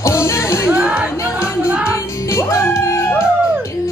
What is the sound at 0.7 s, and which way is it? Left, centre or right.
Music, centre.